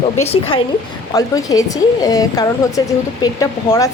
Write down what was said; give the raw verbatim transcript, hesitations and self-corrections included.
তো বেশি খাইনি, অল্পই খেয়েছি, কারণ হচ্ছে যেহেতু পেটটা ভরা।